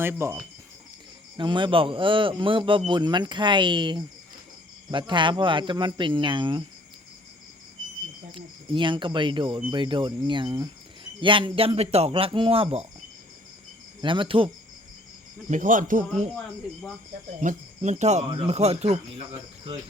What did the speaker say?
ยบอก น้องเมยบอก เออ มือป้าบุญมันไข่ บัดถามเพราะว่าจะมันเป็นหยัง อิหยังก็บ่ได้โดน บ่ได้โดนอิหยัง ย่านไปตอกลักงัวบ่ แล้วมาทุบ ไม้ค้อนทุบ มันถึงบ่ มันชอบไม้ค้อนทุบ นี่เราก็เคย